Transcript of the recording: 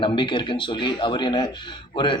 நம்பிக்கை இருக்குன்னு சொல்லி அவர் என்ன ஒரு.